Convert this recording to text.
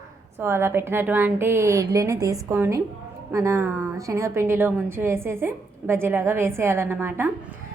So అలా పెట్టినటువంటి ఇడ్లీని తీసుకొని మన శనగపిండిలో ముంచి వేసేసి బజ్జీలాగా వేసేయాలన్నమాట.